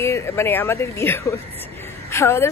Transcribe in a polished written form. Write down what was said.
মানে আমাদের বিয়ে হচ্ছে, আমাদের।